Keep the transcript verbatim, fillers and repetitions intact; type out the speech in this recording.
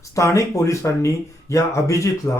स्थानिक पोलिसांनी या अभिजितला.